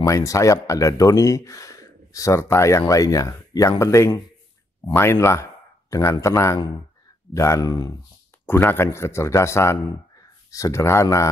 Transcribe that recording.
Pemain sayap ada Doni, serta yang lainnya. Yang penting mainlah dengan tenang dan gunakan kecerdasan sederhana.